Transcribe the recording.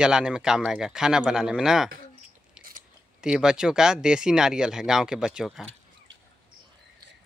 जलाने में काम आएगा, खाना बनाने में ना। तो ये बच्चों का देसी नारियल है, गांव के बच्चों का।